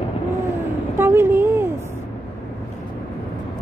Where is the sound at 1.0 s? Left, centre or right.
Centre.